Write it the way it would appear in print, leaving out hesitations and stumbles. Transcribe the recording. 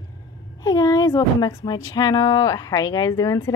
Hey guys, welcome back to my channel. How you guys doing today?